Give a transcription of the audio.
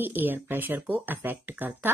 Air pressure को affect करता।